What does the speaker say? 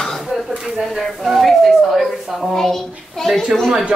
I'm gonna put these in there, but they saw every song. Oh, le eché uno a.